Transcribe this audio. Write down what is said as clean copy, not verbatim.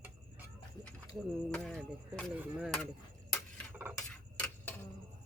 คนมาเด้ คนเริ่มมาเด้